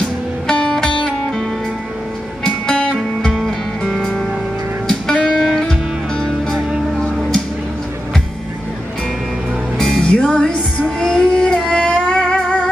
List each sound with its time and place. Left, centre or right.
0.5 s music: centre
3.4 s music: centre
5.2 s music: centre
5.6 s music: centre
9.8 s music: centre
11.0 s child singing: centre
11.6 s a sound: centre